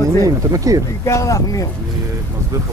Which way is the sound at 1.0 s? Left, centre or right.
Left.